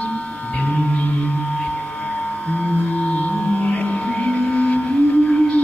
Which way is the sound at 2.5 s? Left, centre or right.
Left.